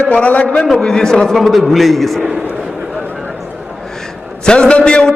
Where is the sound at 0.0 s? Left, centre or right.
Left.